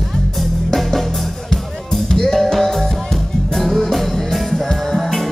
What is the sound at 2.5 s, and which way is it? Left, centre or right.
Music, centre.